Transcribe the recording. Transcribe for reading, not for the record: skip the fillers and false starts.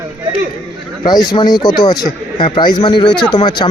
Price মানি কত আছে? হ্যাঁ, প্রাইজ মানি রয়েছে তোমার।